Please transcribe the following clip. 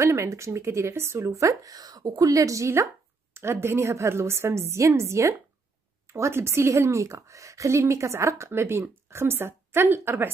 الا ما عندكش الميكا ديري غير السلوفان، وكل رجيله غدهنيها بهاد الوصفة مزيان مزيان وغتلبسي ليها الميكا. خلي الميكا تعرق ما بين 5 حتى 4.